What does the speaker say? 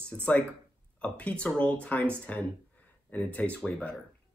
It's like a pizza roll times 10, and it tastes way better.